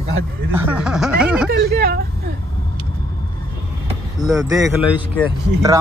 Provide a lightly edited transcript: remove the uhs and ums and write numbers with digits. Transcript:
नहीं निकल गया। ले देख लो इसके।